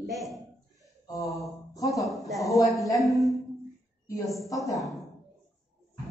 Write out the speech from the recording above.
لا. خطأ. فهو لم يستطع.